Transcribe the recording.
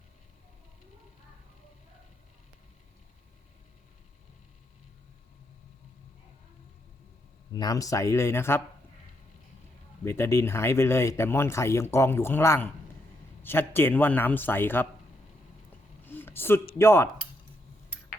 น้ำใสเลยนะครับ เบตาดินหายไปเลย แต่ม่อนไข่ยังกองอยู่ข้างล่าง ชัดเจนว่าน้ำใสครับ สุดยอด